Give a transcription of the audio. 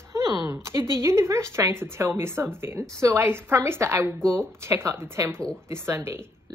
Is the universe trying to tell me something? So I promised that I will go check out the temple this Sunday.